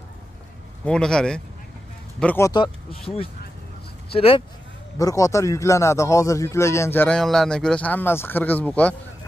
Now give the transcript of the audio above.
Buni qarang. Bir qator suv ichirib, bir qator yuklanadi. Hozir yuklagan jarayonlarni ko'rasiz, hammasi qirg'iz buqa.